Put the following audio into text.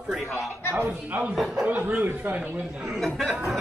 Pretty hot. I was really trying to win that.